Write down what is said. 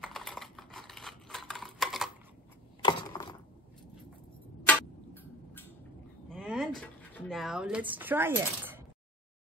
And now let's try it.